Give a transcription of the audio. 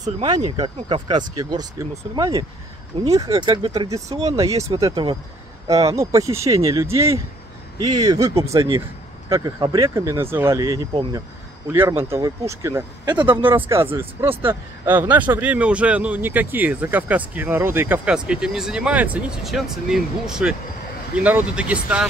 Мусульмане, как, ну, кавказские, горские мусульмане, у них как бы традиционно есть вот это вот, ну, похищение людей и выкуп за них. Как их абреками называли, я не помню, у Лермонтова и Пушкина. Это давно рассказывается. Просто в наше время уже, ну, никакие закавказские народы и кавказские этим не занимаются, ни чеченцы, ни ингуши, ни народы Дагестана.